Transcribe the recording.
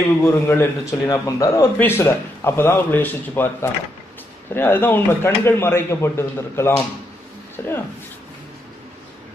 கூறுங்கள் என்று சொல்லி என்ன பண்றாரு, அவர் பேசுறார். அப்பதான் அவர்கள் யோசிச்சு பார்த்தாங்க. சரியா? அதுதான் உண்மை. கண்கள் மறைக்கப்பட்டிருந்திருக்கலாம். சரியா?